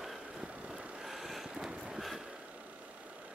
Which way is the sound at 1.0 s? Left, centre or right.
Centre.